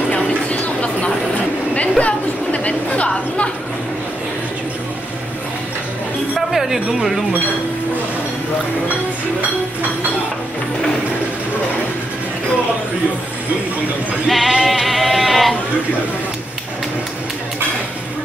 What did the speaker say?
야, 우리 치즈 돈가스 나왔어. 멘트 하고 싶은데 멘트가 안 나. 땀이 아니고 눈물, 눈물. 네.